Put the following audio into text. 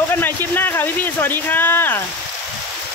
พบกันใหม่คลิปหน้าค่ะพี่ๆสวัสดีค่ะ